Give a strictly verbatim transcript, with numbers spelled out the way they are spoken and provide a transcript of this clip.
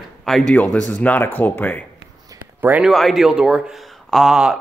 Ideal. This is not a Clopay. Brand new Ideal door. Uh,